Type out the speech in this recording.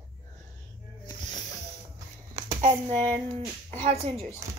And then House Andrews.